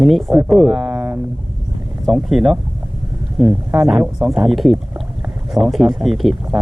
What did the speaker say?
มินิคูเปอร์ ประมาณ2 ขีดเนาะ 5 นิ้ว2 ขีด 3 ขีด2 ขีด3 ขีด